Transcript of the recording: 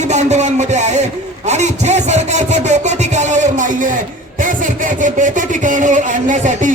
बांधवांमध्ये आहे आणि जे सरकारचं डोकं ठिकाणावर नाहीये, त्या सरकारचं डोकं ठिकाणावर आणण्यासाठी.